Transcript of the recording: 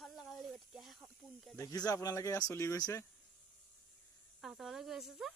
লগাব লাগিব, তেতিয়াহে সম্পূৰ্ণকে। দেখিছে আপোনালোকে, এয়া চলি গৈছে। আঁতৰলৈ গৈ আছে যে।